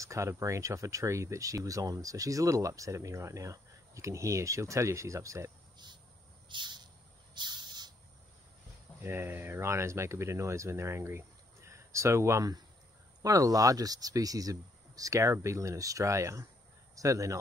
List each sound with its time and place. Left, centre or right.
0.0 s speech: right
6.5 s cricket: right
7.3 s bird: right
9.0 s speech: right